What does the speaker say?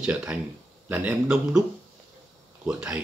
Trở thành đàn em đông đúc của thầy.